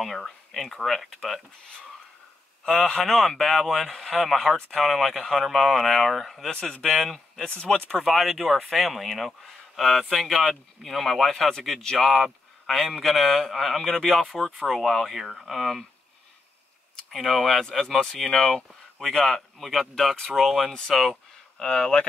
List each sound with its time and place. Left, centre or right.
0.2 s speech: centre
2.6 s speech: centre
4.6 s speech: centre
6.5 s speech: centre
6.9 s a man's voice: centre
7.4 s speech: centre
8.0 s speech: centre
17.1 s speech: centre
20.9 s a sound: centre
21.6 s speech: centre